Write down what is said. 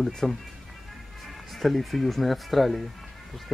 Улицам столицы Южной Австралии. Просто.